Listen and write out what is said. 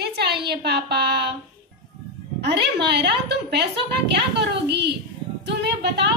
चाहिए पापा। अरे मायरा, तुम पैसों का क्या करोगी? तुम्हें बताओ।